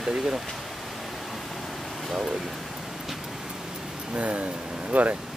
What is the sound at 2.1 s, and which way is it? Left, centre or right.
Speech, centre.